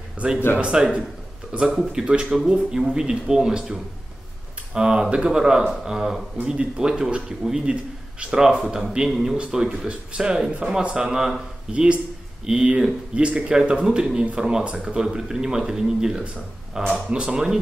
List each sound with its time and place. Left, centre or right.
0.2 s speech: right
4.7 s speech: centre
11.7 s speech: centre